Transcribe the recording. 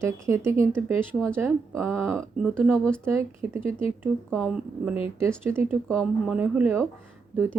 এটা খেতে কিন্তু বেশ মজা। নতুন অবস্থায় খেতে যদি একটু কম, মানে টেস্ট যদি একটু কম মনে হলেও 2-3